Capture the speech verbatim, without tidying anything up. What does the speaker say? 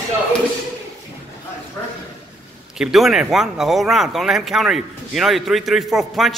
Keep doing it, Juan, the whole round. Don't let him counter you. You know your three, three, four punch.